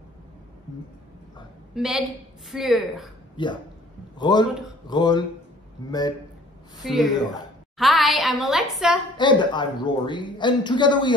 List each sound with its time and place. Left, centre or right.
1.8 s a woman's voice: centre
3.4 s speech: centre
6.8 s a woman's voice: centre
9.1 s speech: centre